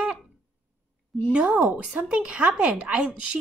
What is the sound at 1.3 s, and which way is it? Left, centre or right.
Speech, right.